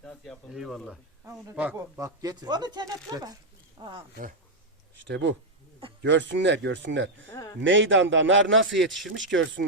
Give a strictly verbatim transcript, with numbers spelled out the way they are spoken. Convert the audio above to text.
Nasıl yapıldığını Eyvallah. Ha, onu da koy. Bak bak getir. Onu çenetleme. Ha. İşte bu. Görsünler görsünler. Meydanda nar nasıl yetişirmiş görsünler.